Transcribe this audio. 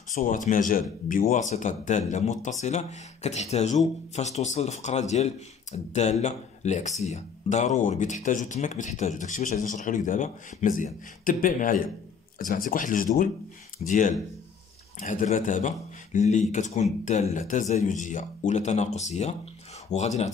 صورة مجال بواسطة دالة متصلة كتحتاجو فاش توصل للفقرة ديال الدالة العكسية، ضروري بتحتاجو تماك بتحتاجو. داكشي باش غادي نشرحو لك دابا مزيان. تبع معايا، غادي نعطيك واحد الجدول ديال هاد الرتابة اللي كتكون الدالة تزايدية ولا تناقصية، وغادي.